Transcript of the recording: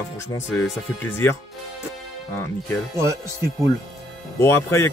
Franchement, ça fait plaisir. Hein, nickel. Ouais, c'était cool. Bon, après, il y a